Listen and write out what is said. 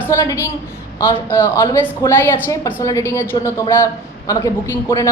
Personal reading always খোলাই আছে। Personal রিডিংয়ের জন্য তোমরা আমাকে বুকিং করে নাও।